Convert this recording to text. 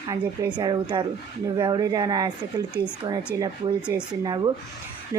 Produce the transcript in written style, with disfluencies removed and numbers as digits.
అని చెప్పేసి అడుగుతారు. నువ్వెవడిరా నా అస్థికలు తీసుకొని వచ్చి ఇలా పూజ చేస్తున్నావు?